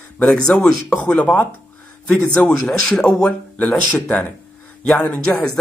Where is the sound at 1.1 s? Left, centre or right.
Centre.